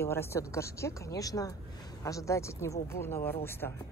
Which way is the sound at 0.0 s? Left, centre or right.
Centre.